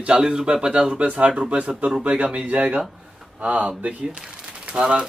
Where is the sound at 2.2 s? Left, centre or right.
Right.